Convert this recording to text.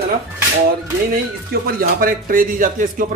है ना। और यही नहीं, इसके ऊपर यहाँ पर एक ट्रे दी जाती है, इसके ऊपर।